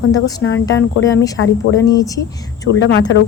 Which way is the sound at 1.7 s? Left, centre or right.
Centre.